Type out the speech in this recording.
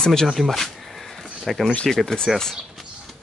Să mergem la plimbare. Stai că nu știe că trebuie să iasă.